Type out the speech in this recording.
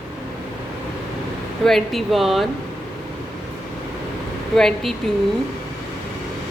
21, 22.